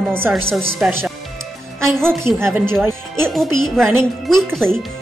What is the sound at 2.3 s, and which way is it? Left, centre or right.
Speech, centre.